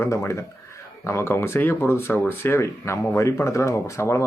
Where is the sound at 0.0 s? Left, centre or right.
Left.